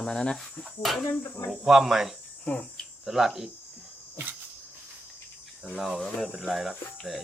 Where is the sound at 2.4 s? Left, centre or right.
Centre.